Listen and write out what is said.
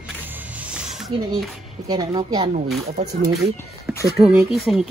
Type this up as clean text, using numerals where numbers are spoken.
Iki nek iki nek ki anu iki apa jenenge iki? Godhonge iki sing iki.